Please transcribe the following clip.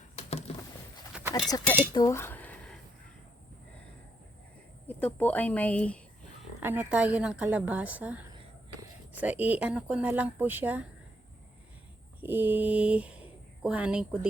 At saka ito po ay may ano tayo ng kalabasa. So, i-ano ko na lang po siya. I-kuhanin ko.